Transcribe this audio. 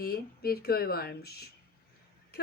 Bir köy varmış.